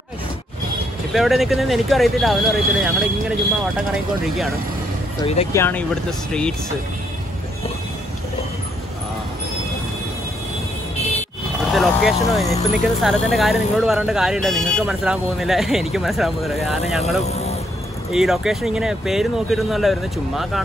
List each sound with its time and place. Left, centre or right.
1.1 s speech: centre
5.2 s speech: left
5.5 s speech: centre
11.7 s speech: centre
17.3 s vehicle: left
18.1 s speech: centre